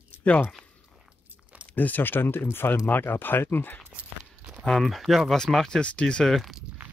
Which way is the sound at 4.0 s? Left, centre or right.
Right.